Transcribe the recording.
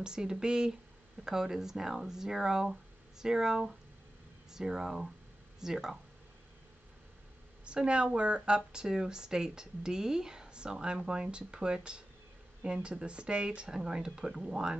C to B, the code is now 0, 0, 0, 0. So now we're up to state D. So I'm going to put into the state, I'm going to put 1.